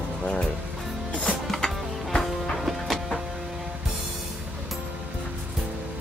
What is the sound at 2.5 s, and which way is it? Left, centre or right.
Music, centre.